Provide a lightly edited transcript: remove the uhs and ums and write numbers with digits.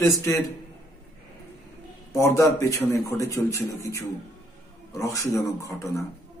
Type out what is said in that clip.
টেস্টের পর্দার পেছনে ঘটে চলছিল কিছু রহস্যজনক ঘটনা।